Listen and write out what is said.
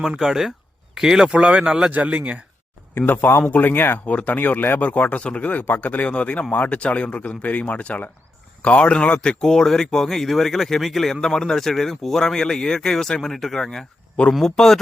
மண் காடு. கீழே ஃபுல்லாவே நல்லா ஜல்லிங்க. இந்த ஃபார்முக்குள்ளைங்க ஒரு தனி ஒரு லேபர் குவார்டர்ஸ் ஒன்று இருக்குது. அதுக்கு பக்கத்துலேயே வந்து பார்த்தீங்கன்னா மாட்டுச்சாலை ஒன்று இருக்குதுங்க, பெரிய மாட்டுச்சாலை. காடு நல்லா தெக்கோடு வரைக்கும் போகுங்க. இது வரைக்கும் கெமிக்கல் எந்த மருந்து அடிச்சது கிடையாது. பூராமே எல்லாம் இயற்கை விவசாயம் பண்ணிட்டு இருக்காங்க. ஒரு 30